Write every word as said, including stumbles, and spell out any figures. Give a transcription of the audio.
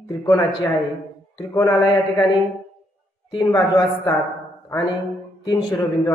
त्रिकोणाची आहे. त्रिकोणाला या ठिकाणी तीन बाजू असतात आणि तीन शिरोबिंदू.